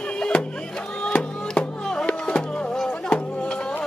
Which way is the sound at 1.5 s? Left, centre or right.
Centre.